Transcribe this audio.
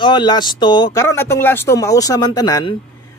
Oh, last to. Karon atong last to mausa man tanan.